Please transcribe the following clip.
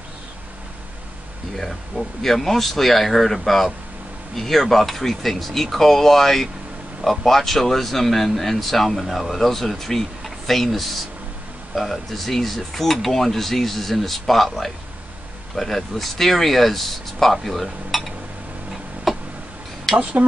Yeah, well, yeah, mostly I heard about, you hear about three things: E. coli, botulism, and salmonella. Those are the three famous diseases, foodborne diseases in the spotlight. But listeria is popular. Customer.